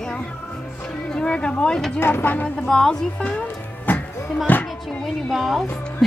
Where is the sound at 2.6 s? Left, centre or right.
Centre.